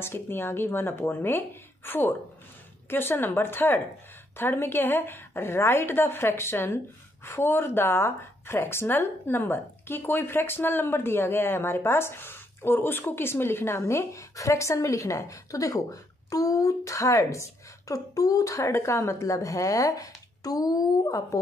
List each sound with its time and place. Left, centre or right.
0.0 s a woman's voice: left
18.6 s speech: left